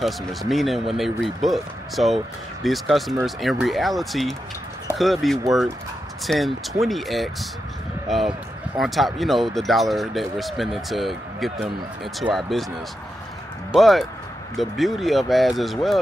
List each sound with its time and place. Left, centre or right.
0.0 s speech: centre
13.7 s speech: centre